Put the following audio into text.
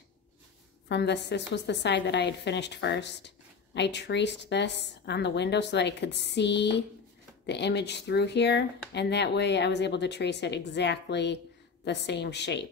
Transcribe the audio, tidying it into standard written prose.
From this was the side that I had finished first. I traced this on the window so that I could see the image through here, and that way I was able to trace it exactly the same shape.